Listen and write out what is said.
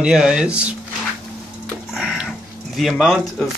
Here is the amount of